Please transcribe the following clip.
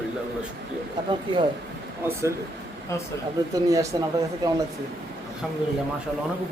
আল্লাহ শুকরিয়া। আপনার কি হয়? আমার ছেলে। আপনি তো নিয়ে আসছেন, আপনার কাছে কেমন লাগছে? আলহামদুলিল্লাহ, মাশাআল্লাহ, অনেক।